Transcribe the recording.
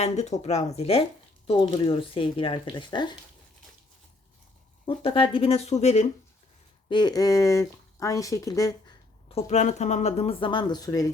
Kendi toprağımız ile dolduruyoruz sevgili arkadaşlar. Mutlaka dibine su verin ve aynı şekilde toprağını tamamladığımız zaman da su vereceğiz.